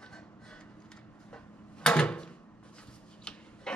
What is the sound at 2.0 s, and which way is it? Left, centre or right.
Drawer open or close, left.